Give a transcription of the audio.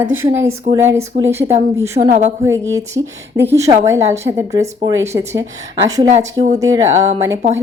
সোনার স্কুলে, আর স্কুলে এসে তো আমি ভীষণ অবাক হয়ে গিয়েছি, দেখি সবাই লাল সাদা ড্রেস পরে এসেছে। আসলে আজকে ওদের মানে পহেলা।